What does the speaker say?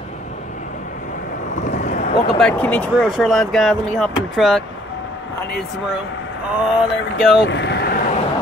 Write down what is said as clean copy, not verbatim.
Welcome back to KMH Rural Shorelines, guys. Let me hop in the truck. I need some room. Oh, there we go.